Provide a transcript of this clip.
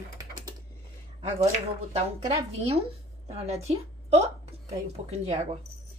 Agora eu vou botar um cravinho. Dá uma olhadinha. Oh, caiu um pouquinho de água.